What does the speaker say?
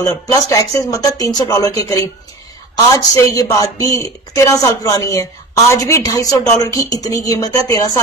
Plus taxes, मतलब $300 के करीब। आज से ये बात भी 13 साल पुरानी है, आज भी $250 की इतनी कीमत है। 13 साल।